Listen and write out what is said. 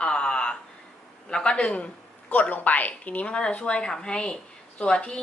แล้วก็ดึงกดลงไป ทีนี้มันก็จะช่วยทำให้ตัวที่